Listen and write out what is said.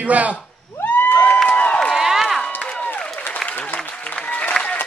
Rao. Yeah.